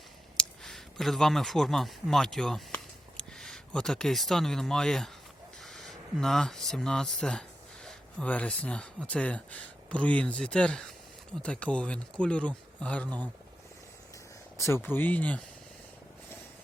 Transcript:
Перед вами форма Матіо. Отакий стан він має на 17 вересня. Оце пруїн зітер. Отакого він кольору гарного. Це в пруїні.